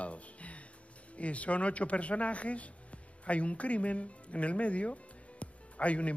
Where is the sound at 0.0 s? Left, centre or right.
Left.